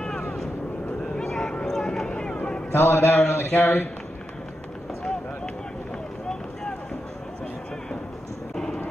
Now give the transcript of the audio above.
Colin Barrett on the carry.